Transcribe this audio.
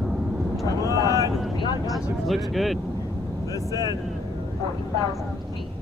Come on. Looks good. Listen. 40,000 feet.